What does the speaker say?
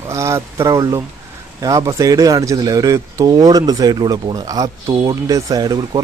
അത്ര ഉള്ളും. ആ സൈഡ് കാണിച്ചതില്ല, ഒരു തോടുണ്ട് സൈഡിലൂടെ പോണ്. ആ തോടിന്റെ സൈഡ് കൂടി.